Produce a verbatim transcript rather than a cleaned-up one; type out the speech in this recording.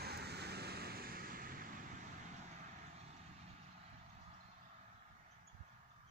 (no speech)